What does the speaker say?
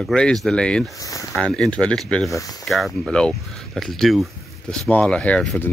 Graze the lane and into a little bit of a garden below that'll do the smaller herd for the